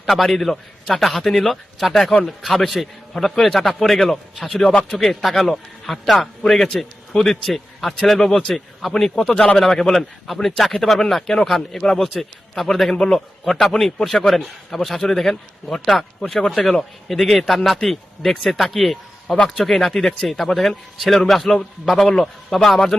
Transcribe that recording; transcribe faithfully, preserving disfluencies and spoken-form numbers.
বাড়িয়ে দিল, চাটা হাতে নিল, চাটা এখন খাবে সে। হঠাৎ করে চাটা পড়ে গেল। শাশুড়ি অবাক চোখে তাকালো, হাতটা পড়ে গেছে, ফু দিচ্ছে। আর ছেলের বউ বলছে, আপনি কত জ্বালাবেন আমাকে বলেন, আপনি চা খেতে পারবেন না কেন খান, এগুলা বলছে। তারপরে দেখেন বললো, ঘরটা আপনি পরিষ্কার করেন। তারপর শাশুড়ি দেখেন ঘরটা পরিষ্কার করতে গেল। এদিকে তার নাতি দেখছে তাকিয়ে, অবাক চোখে নাতি দেখছে। তারপর দেখেন ছেলে রুমে আসলো, বাবা বললো, বাবা আমার জন্য।